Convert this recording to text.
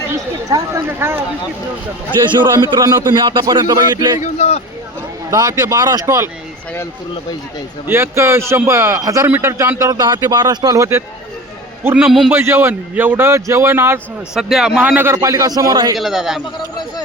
जय शिवराय मित्रांनो, तुम्ही आतापर्यंत बघितले 10 ते 12 स्टॉल. सगळ्याला पुरलं पाहिजे त्या हिशोबाने. 100 1000 मीटरच्या अंतरावर 10 ते 12 स्टॉल होते. पूर्ण मुंबई जेवण, एवढं जेवण आज सध्या महानगरपालिका समोर आहे. केलं दादा आम्ही.